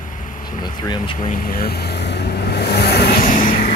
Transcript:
So the 3M screen here.